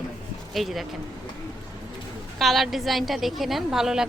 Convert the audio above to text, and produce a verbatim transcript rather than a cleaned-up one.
এই যে দেখেন, কালার ডিজাইনটা দেখে নেন, ভালো লাগবে।